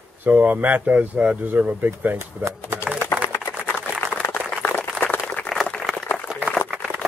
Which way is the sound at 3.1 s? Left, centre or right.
Left.